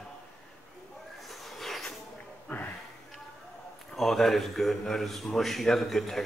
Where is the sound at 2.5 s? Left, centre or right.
Left.